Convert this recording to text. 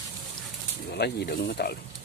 Rồi lấy gì đựng nó trời.